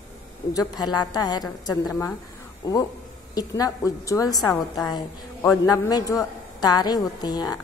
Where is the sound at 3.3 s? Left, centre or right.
Centre.